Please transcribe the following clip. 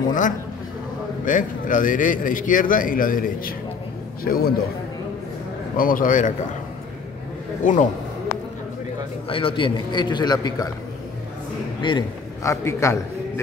Pulmonar, ¿ven? La izquierda y la derecha. Segundo, vamos a ver acá. Uno, ahí lo tienen, este es el apical. Miren, apical.